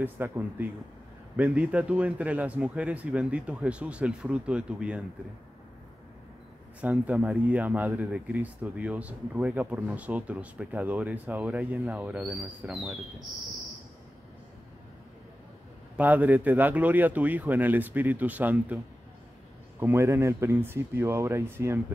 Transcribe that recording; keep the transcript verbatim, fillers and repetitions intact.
Está contigo. Bendita tú entre las mujeres y bendito Jesús, el fruto de tu vientre. Santa María, Madre de Cristo Dios, ruega por nosotros pecadores, ahora y en la hora de nuestra muerte. Padre, te da gloria a tu Hijo en el Espíritu Santo, como era en el principio, ahora y siempre.